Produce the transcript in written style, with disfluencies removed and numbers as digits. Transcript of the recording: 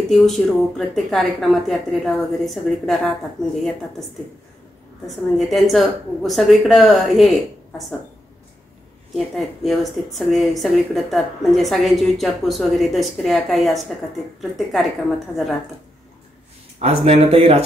किती उशीर हो, प्रत्येक कार्यक्रमात यात्रेला वगैरे सगळीकडे राहतात, म्हणजे येतातच ते. तसं म्हणजे त्यांचं सगळीकडं हे असं येत आहेत व्यवस्थित सगळे सगळीकडं, म्हणजे सगळ्यांची विचारपूस वगैरे, दशक्रिया काही असलं का ते प्रत्येक कार्यक्रमात हजर राहतात. आज नयनाताई.